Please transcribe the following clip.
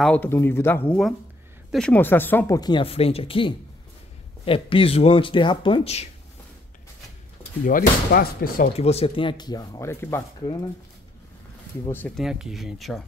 Alta do nível da rua. Deixa eu mostrar só um pouquinho à frente aqui. É piso antiderrapante. E olha o espaço, pessoal, que você tem aqui, ó. Olha que bacana que você tem aqui, gente, ó.